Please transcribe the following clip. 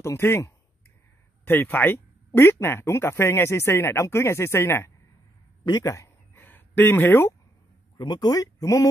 Thuận Thiên thì phải biết nè, uống cà phê nghe CC này, đám cưới nghe CC nè, biết rồi, tìm hiểu rồi mới cưới, rồi mới mua.